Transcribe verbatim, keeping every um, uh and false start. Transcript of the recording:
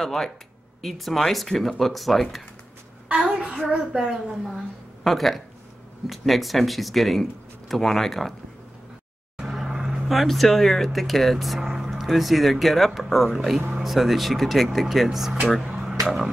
Like, eat some ice cream, it looks like. I like hers better than mine. Okay. Next time she's getting the one I got. I'm still here at the kids. It was either get up early so that she could take the kids for um,